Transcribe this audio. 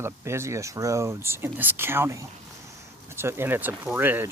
The busiest roads in this county. And it's a bridge.